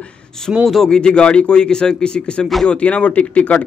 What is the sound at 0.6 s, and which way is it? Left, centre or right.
Speech, centre.